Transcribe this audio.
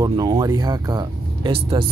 On ari haa ka station.